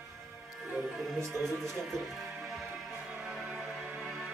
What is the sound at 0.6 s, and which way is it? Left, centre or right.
Music, centre.